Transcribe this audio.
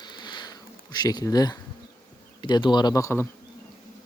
Bu şekilde. Bir de duvara bakalım.